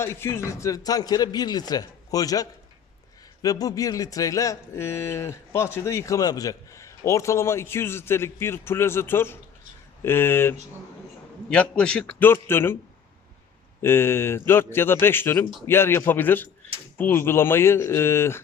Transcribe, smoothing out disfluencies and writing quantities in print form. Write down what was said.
200 litre tankere 1 litre koyacak ve bu 1 litreyle bahçede yıkama yapacak. Ortalama 200 litrelik bir pulverizatör yaklaşık 4 dönüm, 4 ya da 5 dönüm yer yapabilir. Bu uygulamayı.